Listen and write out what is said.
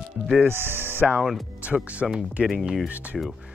This sound took some getting used to.